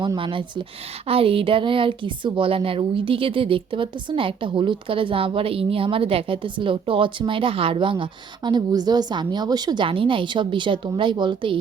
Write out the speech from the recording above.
মানাইছিল। আর এইটারে আর কিছু বলার নেই। আর ওইদিকে যে দেখতে পাচ্তেছো না একটা হলুদ কালার জামা পরা, ইনি আমার দেখাইতেছিল টর্চ মাইরা হাড় ভাঙা, মানে বুঝতে পারছো। আমি অবশ্য জানি না এইসব বিষয়, তোমরাই বলো তো।